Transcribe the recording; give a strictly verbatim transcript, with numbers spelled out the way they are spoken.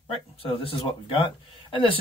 Right, so this is what we've got, and this